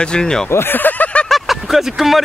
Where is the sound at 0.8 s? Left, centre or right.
Left.